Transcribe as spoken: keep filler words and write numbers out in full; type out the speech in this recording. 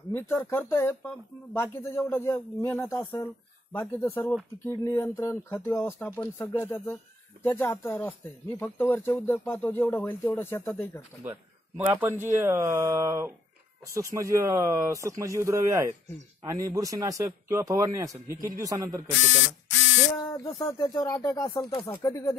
मी तर करतोय, पण बाकीचं जेवढं जे मेहनत असेल, बाकीचं सर्व कीड नियंत्रण, खत व्यवस्थापन सगळं त्याचं त्याच्या हातावर असतंय. मी फक्त वरचे उद्योग पाहतो, जेवढं होईल तेवढं शेतातही करतो. बर, मग आपण जी अं, सूक्ष्मजीव सूक्ष्मजीवद्रव्य आहेत आणि बुरशीनाशक किंवा फवारणी असेल, हे किती दिवसानंतर करतो त्याला? ते जसा त्याच्यावर अटॅक असेल तसा कधी कधी.